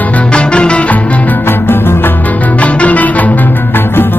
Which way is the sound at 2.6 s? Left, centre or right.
Left.